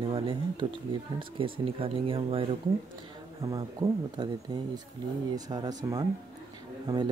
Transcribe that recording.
वाले हैं। तो चलिए फ्रेंड्स, कैसे निकालेंगे हम वायरों को हम आपको बता देते हैं। इसके लिए ये सारा सामान हमें।